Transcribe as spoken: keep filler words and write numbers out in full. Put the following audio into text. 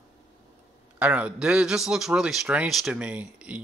I don't know. It just looks really strange to me.